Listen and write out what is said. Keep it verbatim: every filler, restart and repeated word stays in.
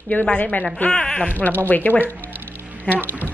Vô ba để mẹ làm chuyện, làm làm công việc chứ quên. Hả?